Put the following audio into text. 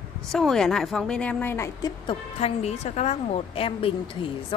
Shop Hồ Hiển Hải Phòng bên em nay lại tiếp tục thanh lý cho các bác một em bình thủy.